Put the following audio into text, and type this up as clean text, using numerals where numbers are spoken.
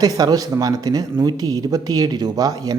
60 ശതമാനത്തിന് 127 രൂപ.